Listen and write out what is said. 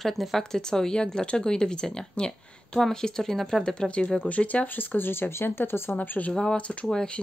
Konkretne fakty, co i jak, dlaczego i do widzenia. Nie. Tu mamy historię naprawdę prawdziwego życia, wszystko z życia wzięte, to co ona przeżywała, co czuła, jak się